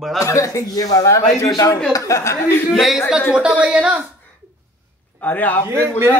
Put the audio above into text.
बड़ा भाई, ये बड़ा है, मैं छोटा हूँ। ये इसका छोटा भाई है ना। अरे आपने बोला।